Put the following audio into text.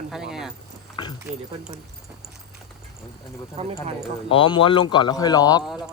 พันยังไงอ่ะ นี่เดี๋ยวเพิ่น ถ้าไม่พันก็ อ๋อ ม้วนลงก่อนแล้วค่อยล็อก อ๋อ